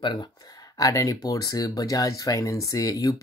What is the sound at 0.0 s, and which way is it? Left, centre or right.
Speech, left.